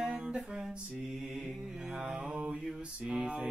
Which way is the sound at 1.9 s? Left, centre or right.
Centre.